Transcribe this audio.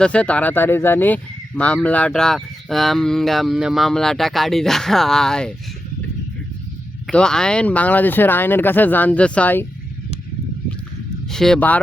তাড়াতাড়ি জানি মামলাটা কাটি যায়। তো আইন, বাংলাদেশের আইনের কাছে জানতে চাই, সে 12।